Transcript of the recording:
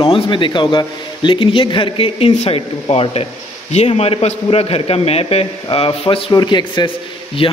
Loans में देखा होगा, लेकिन ये घर के इनसाइड का पार्ट है। ये हमारे पास पूरा घर का मैप है। फर्स्ट फ्लोर की एक्सेस।